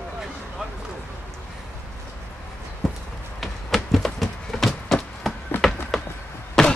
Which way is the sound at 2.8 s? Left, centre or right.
Centre.